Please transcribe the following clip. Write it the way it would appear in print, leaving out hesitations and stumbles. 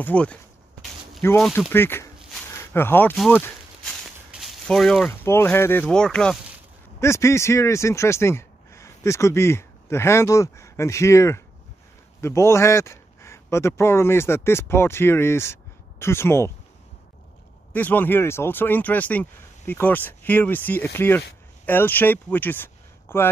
Wood. You want to pick a hardwood for your ball-headed war club. This piece here is interesting. This could be the handle and here the ball head, but the problem is that this part here is too small. This one here is also interesting because here we see a clear L shape, which is quite